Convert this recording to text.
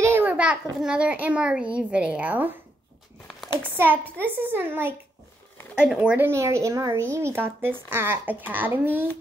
Today we're back with another MRE video. Except this isn't like an ordinary MRE. We got this at Academy.